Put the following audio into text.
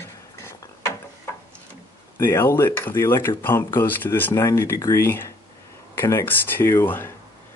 The outlet of the electric pump goes to this 90 degree, connects to